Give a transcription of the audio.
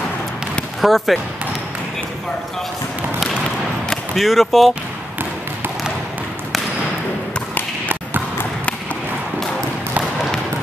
Perfect. Beautiful.